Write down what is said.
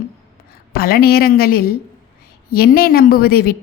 பல நேரங்களில் என்னை நம்புவதை.